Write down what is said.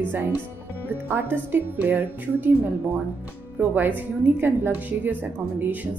Designs with artistic flair, QT Melbourne provides unique and luxurious accommodations.